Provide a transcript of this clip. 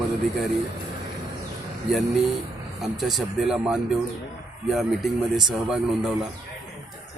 पदाधिकारी यांनी आमच्या शब्देला मान देऊन या मीटिंगमध्ये सहभाग नोंदवला.